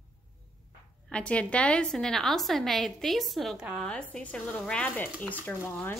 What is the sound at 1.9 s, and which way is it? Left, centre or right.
A woman's voice, centre.